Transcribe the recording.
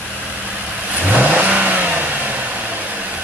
(no speech)